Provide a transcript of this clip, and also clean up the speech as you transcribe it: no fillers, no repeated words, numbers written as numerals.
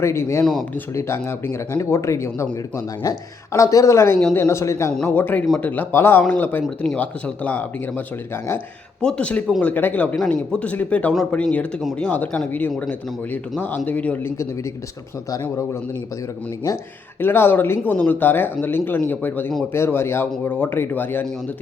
ID வேணும் அப்படின்னு சொல்லிட்டாங்க அப்படிங்கிறக்காண்டி ஓட்டர் ஐடியை வந்து அவங்க எடுக்க வந்தாங்க. ஆனால் தேர்தல் ஆணையம் வந்து என்ன சொல்லியிருக்காங்க அப்படின்னா, ஓட்டர் ஐடி மட்டும் இல்லை, பல ஆவணங்களை பயன்படுத்தி நீங்கள் வாக்கு செலுத்தலாம் அப்படிங்கிற மாதிரி சொல்லியிருக்காங்க. பூத்து ஸ்லிப்பு உங்களுக்கு கிடைக்கல அப்படின்னா நீங்கள் பூத்து ஸ்லிப்பே டவுன்லோட் பண்ணி நீங்கள் எடுத்துக்க முடியும். அதற்கான வீடியோ கூட நேற்று நம்ம வெளியிட்டிருந்தோம். அந்த வீடியோ லிங்க் இந்த வீடியோக்கு டிஸ்கிரிப்ஷனில் தரேன். உறவுகள் வந்து நீங்கள் பதிவிறக்கம் பண்ணிங்க. இல்லைனா அதோட லிங்க் வந்து உங்களுக்கு தரேன். அந்த லிங்க்கில் நீங்கள் போயிட்டு பார்த்தீங்கன்னா உங்கள் பேர் வாரியா, உங்களோட ஓட்டர் ஐடி வாரியா நீங்கள் வந்து.